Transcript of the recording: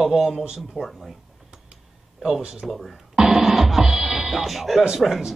Of all, most importantly, Elvis's lover. No. Best friends.